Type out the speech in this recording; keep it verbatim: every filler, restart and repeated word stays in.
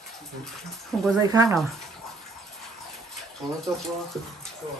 Không có dây khác nào.